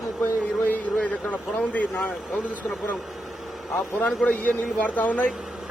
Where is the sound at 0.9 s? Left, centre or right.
Left.